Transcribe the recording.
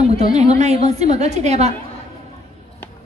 Buổi tối ngày hôm nay. Vâng, xin mời các chị đẹp ạ.